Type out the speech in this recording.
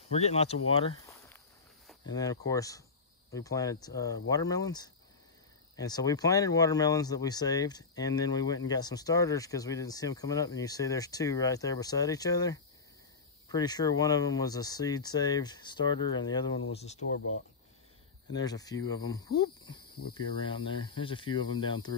We're getting lots of water. And then of course we planted watermelons. And so we planted watermelons that we saved, and then we went and got some starters because we didn't see them coming up. And you see there's two right there beside each other. Pretty sure one of them was a seed saved starter and the other one was a store-bought. And there's a few of them. Whoop, whip you around there. There's a few of them down through.